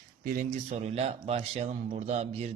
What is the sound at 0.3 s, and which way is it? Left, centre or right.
Speech, right.